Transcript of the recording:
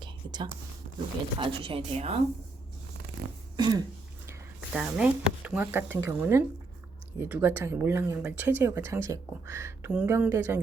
그쵸? 여기에 놔주셔야 돼요. 그 다음에 동학 같은 경우는 이제 누가 창시, 몰락양반 최재우가 창시했고, 동경대전.